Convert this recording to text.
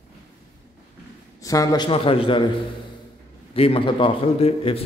Sənədləşmə xərcləri qiymətə daxildir. Ev.